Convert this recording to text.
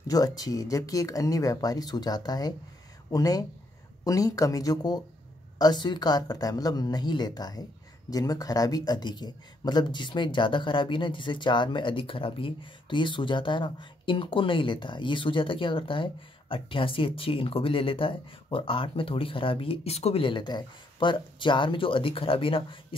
जो अच्छी है, जबकि एक अन्य व्यापारी सुजाता है उन्हें उन्हीं कमीजों को अस्वीकार करता है, मतलब नहीं लेता है जिनमें खराबी अधिक है। मतलब जिसमें ज़्यादा खराबी है ना, जैसे 4 में अधिक खराबी है तो ये सुजाता है ना, इनको नहीं लेता है। ये सुजाता क्या करता है, 88 अच्छी इनको भी ले लेता है और 8 में थोड़ी खराबी है इसको भी ले लेता है, पर 4 में जो अधिक खराबी है ना।